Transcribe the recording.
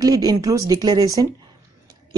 It includes declaration.